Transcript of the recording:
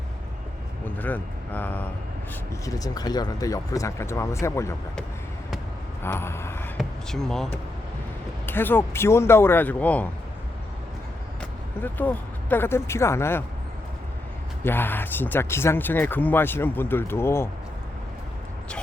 오늘은 이 길을 좀 가려는데 옆으로 잠깐 좀 한번 세보려고요. 지금 뭐 계속 비 온다고 그래가지고, 근데 또 때가 되면 비가 안 와요. 야, 진짜 기상청에 근무하시는 분들도.